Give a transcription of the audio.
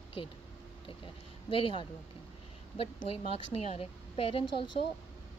kid, ठीक है, very hard working, but वही मार्क्स नहीं आ रहे। Parents also.